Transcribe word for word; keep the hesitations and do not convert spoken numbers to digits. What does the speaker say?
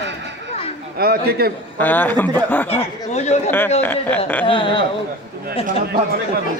কে কে? ওই যে ওখান থেকে ওই যে এটা। হ্যাঁ, হ্যাঁ, ও-